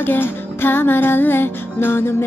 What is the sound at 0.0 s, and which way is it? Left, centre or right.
Music, left.